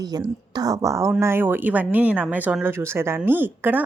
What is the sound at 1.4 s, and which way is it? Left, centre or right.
Speech, right.